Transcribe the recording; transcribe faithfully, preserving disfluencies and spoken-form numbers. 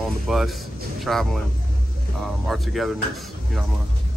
On the bus, traveling, um, our togetherness. You know, I'm a